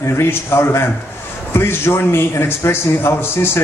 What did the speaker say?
Enriched our event. Please join me in expressing our sincere